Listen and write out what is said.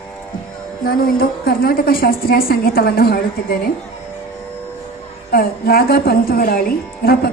ನಾನು ಇಂದು ಕರ್ನಾಟಕ ಶಾಸ್ತ್ರೀಯ ಸಂಗೀತವನ್ನು ಹಾಡುತ್ತಿದ್ದೇನೆ. ರಾಗ ಪಂತುವರಾಳಿ, ರೂಪ.